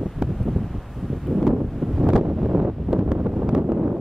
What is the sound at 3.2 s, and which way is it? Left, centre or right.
Wind noise, right.